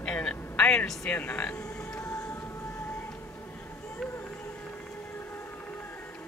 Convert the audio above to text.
And I understand that.